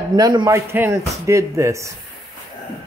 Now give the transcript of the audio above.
None of my tenants did this.